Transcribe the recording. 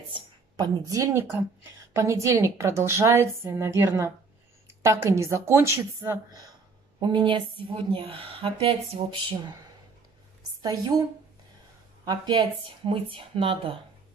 Понедельника. Понедельник продолжается, наверное, так и не закончится. У меня сегодня опять, в общем, встаю, опять мыть надо.